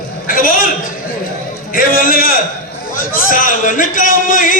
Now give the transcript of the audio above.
अगं बोल, हे बोलले का? सावन का.